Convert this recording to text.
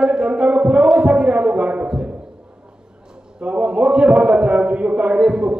जनतामा पुर्याउनै सकिरहनु भएको छैन। त अब म के भन्न चाहन्छु, यो काङ्ग्रेसको।